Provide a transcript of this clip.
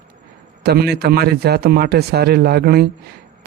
તમને તમારી જાત માટે સારી લાગણી.